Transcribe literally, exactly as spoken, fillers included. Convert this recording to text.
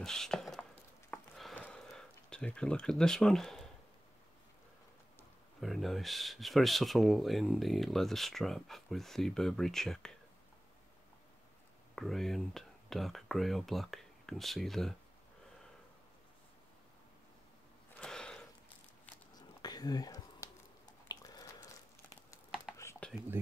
Just take a look at this one. Very nice. It's very subtle in the leather strap with the Burberry check. Grey and darker grey or black. You can see the. Okay. Just take the